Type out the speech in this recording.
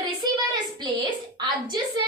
Receiver is placed adjacent.